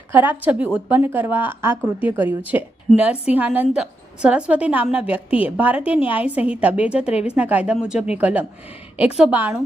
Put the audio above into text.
ખરાબ છબી ઉત્પન્ન કરવા આ કૃત્ય કર્યું છે. નરસિંહાનંદ સરસ્વતી નામના વ્યક્તિએ ભારતીય ન્યાય સંહિતા 2023ના કાયદા મુજબની કલમ 192.